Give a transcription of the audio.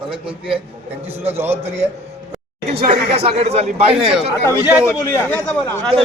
पालकमंत्री आहे, त्यांची सुद्धा जबाबदारी आहे. शहर विकास आघाडी झाली. आता विजयाचं बोलूया. आता.